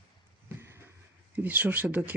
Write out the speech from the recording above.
Війшовши до